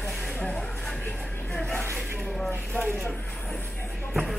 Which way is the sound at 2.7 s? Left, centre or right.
Left.